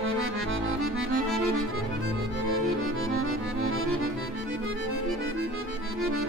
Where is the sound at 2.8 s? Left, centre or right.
Right.